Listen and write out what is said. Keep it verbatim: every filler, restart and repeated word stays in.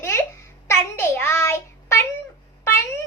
தந்தையாய் பண் பண்.